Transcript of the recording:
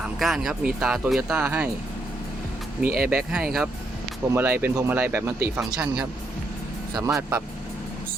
3 ก้านครับ มีตาโตโยต้าให้ มีแอร์แบ็กให้ครับ พวงมาลัยเป็นพวงมาลัยแบบ multifunction ครับ สามารถปรับ